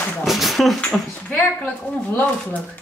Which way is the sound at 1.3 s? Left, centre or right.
Centre.